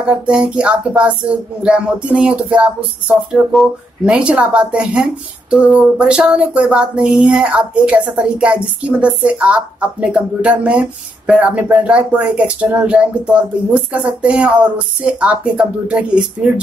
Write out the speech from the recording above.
करते हैं कि आपके पास रैम होती नहीं है तो फिर आप उस सॉफ्टवेयर को नहीं चला पाते हैं। तो परेशान होने की कोई बात नहीं है। अब एक ऐसा तरीका है जिसकी मदद से आप अपने कंप्यूटर में अपने पेन ड्राइव को एक एक्सटर्नल रैम के तौर पे यूज़ कर सकते हैं और उससे आपके कंप्यूटर की स्पीड।